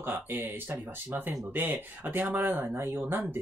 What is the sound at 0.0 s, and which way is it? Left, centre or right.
Speech, right.